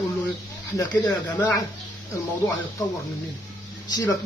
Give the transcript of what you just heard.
له إيه؟ إحنا كده يا جماعة الموضوع هيتطور مننا، سيبك.